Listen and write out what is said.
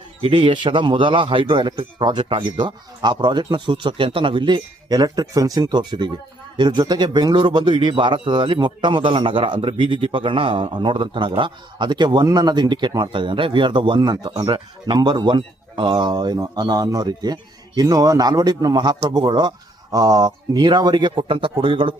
ಇಡೀ ಏಷ್ಯಾದ ಮೊದಲ hydro electric project ಆಗಿದ್ದು, ಆ ಪ್ರಾಜೆಕ್ಟ್ನ ಸೂಚಿಸೋಕೆ ಅಂತ ನಾವಿಲ್ಲಿ ಎಲೆಕ್ಟ್ರಿಕ್ ಫೆನ್ಸಿಂಗ್ ತೋರಿಸಿದೀವಿ. ಇದ್ರ ಜೊತೆಗೆ ಬೆಂಗಳೂರು ಬಂದು ಇಡೀ ಭಾರತದಲ್ಲಿ ಮೊಟ್ಟ ಮೊದಲ ನಗರ, ಅಂದ್ರೆ ಬೀದಿ ದೀಪಗಳನ್ನ ನೋಡಿದಂಥ ನಗರ. ಅದಕ್ಕೆ ಒನ್ ಅನ್ನೋದು ಇಂಡಿಕೇಟ್ ಮಾಡ್ತಾ ಇದೆ. ಅಂದ್ರೆ "We are the one" ಅಂತ, ಅಂದ್ರೆ ನಂಬರ್ ಒನ್ ಏನು ಅನ್ನೋ ರೀತಿ. ಇನ್ನು ನಾಲ್ವಡಿ ಮಹಾಪ್ರಭುಗಳು ನೀರಾವರಿಗೆ ಕೊಟ್ಟಂತ ಕೊಡುಗೆಗಳು.